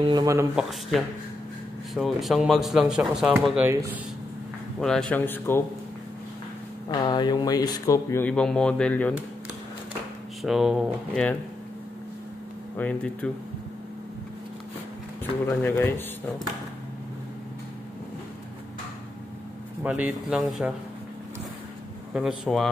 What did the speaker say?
Yung laman ng box niya. So, isang mags lang siya kasama, guys. Wala siyang scope. Yung may scope, yung ibang model yon. So, yan. 22. Tsura niya, guys, no? Maliit lang siya. Pero suwabe.